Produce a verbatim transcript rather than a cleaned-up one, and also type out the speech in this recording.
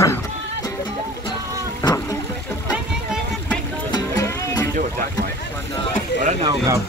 You can do it that way. I don't know.